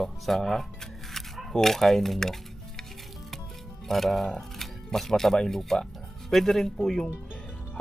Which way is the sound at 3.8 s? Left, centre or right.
Centre.